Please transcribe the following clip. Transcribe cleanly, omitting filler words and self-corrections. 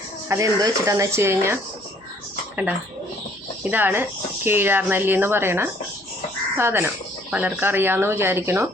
അതെന്ത് വെച്ചിട്ടാന്ന് വെച്ച് കഴിഞ്ഞാൽ കണ്ടോ, ഇതാണ് കീഴാർനെല്ലി എന്ന് പറയണ സാധനം. പലർക്കും അറിയാമെന്ന് വിചാരിക്കണു.